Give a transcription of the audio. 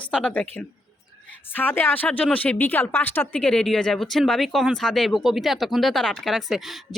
অবস্থাটা দেখেন, ছাদে আসার জন্য সে বিকাল 5টার থেকে রেডি হয়ে যায়, বুঝছেন ভাবি? কখন ছাদে আইবো, কবিতা এতক্ষণ ধরে তার আটকে রাখছে।